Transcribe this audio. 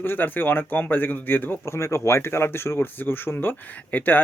তার থেকে অনেক কম প্রাইসে কিন্তু দিয়ে দেবো। প্রথমে একটা হোয়াইট কালার দিয়ে শুরু করতেছি, খুব সুন্দর। এটা।